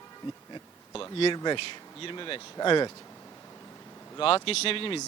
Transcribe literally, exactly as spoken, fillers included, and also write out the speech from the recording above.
yirmi beş. yirmi beş. Evet. Rahat geçinebilir miyiz?